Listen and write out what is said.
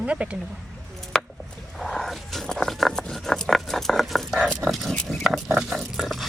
বেটে নেব।